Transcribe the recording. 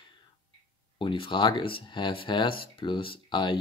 Und die Frage ist, have, has plus.